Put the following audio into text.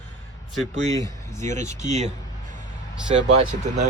Цепи, зірочки, все бачите на.